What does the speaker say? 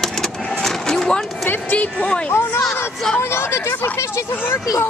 You won 50 points. Oh no, the derpy fish isn't working.